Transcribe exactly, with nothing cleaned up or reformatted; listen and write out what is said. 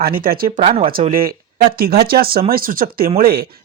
आणि त्याचे प्राण वाचवले. या तिघाच्या समयसूचकतेमुळे.